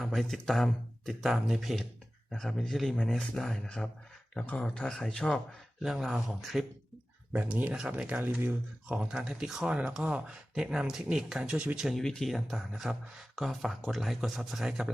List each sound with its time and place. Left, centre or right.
0.0 s speech: centre
4.4 s speech: left
5.8 s speech: centre
7.8 s speech: right
8.2 s speech: right
8.4 s speech: right
9.0 s speech: centre
9.6 s speech: right
11.5 s speech: right
11.9 s speech: centre
12.3 s speech: centre